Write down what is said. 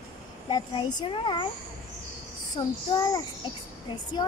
La tradición oral son todas las expresiones.